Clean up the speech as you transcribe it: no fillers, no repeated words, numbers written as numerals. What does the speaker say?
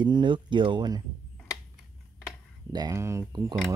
Dính nước vô anh em. Đạn cũng còn.